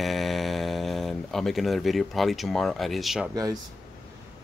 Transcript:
And I'll make another video probably tomorrow at his shop, guys.